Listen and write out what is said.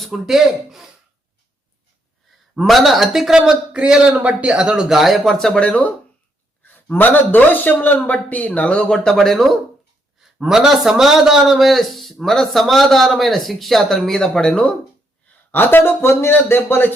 చూసుకుంటే, మన అతిక్రమ క్రియలను బట్టి అతడు గాయపరచబడెను, మన దోషములను బట్టి నలగగొట్టబడెను, మన సమాధానమైన శిక్ష అతని మీద పడెను. అతడు పొందిన దెబ్బల.